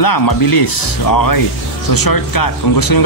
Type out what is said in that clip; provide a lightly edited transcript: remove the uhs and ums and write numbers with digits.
Lang, mabilis. Okay. So shortcut. Kung gusto niyo.